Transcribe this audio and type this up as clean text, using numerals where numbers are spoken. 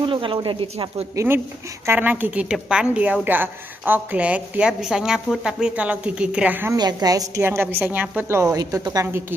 Dulu kalau udah dicabut. Ini karena gigi depan dia udah oglek, dia bisa nyabut. Tapi kalau gigi geraham ya guys, dia nggak bisa nyabut loh. Itu tukang gigi.